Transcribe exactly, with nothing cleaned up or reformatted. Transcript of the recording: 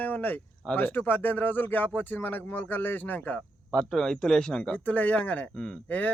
ఉన్నాయి. అదే. ఫస్ట్ పద్దెనిమిది రోజులు గ్యాప్ వచ్చింది మనకు మొలకలు వేసినాక. పట్టు ఇత్తులు వేసినాక. ఇత్తులు వేయంగానే. ఉమ్. ఏ.